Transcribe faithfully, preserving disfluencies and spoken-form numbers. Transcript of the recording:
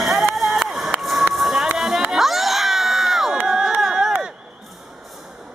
Allez, allez, allez.